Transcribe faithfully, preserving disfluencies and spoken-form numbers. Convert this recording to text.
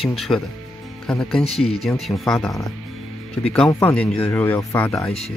清澈的，看它根系已经挺发达了，这比刚放进去的时候要发达一些。